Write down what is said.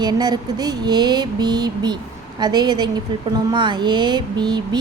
என்ன இருக்குது? ஏபிபி. அதே இதை இங்கே ஃபில் பண்ணுவோமா? ஏபிபி.